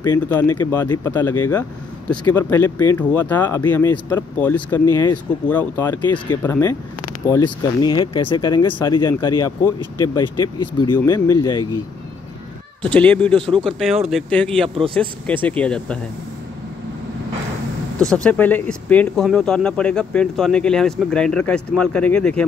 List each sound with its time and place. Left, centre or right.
0.0 s speech: centre
12.8 s speech: centre
17.9 s speech: centre